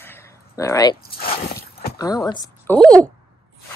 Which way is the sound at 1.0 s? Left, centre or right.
Left.